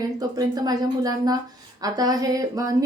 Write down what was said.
तोपर्यंत माझ्या मुलांना आता हे.